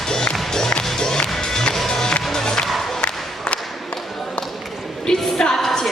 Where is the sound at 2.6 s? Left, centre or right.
Centre.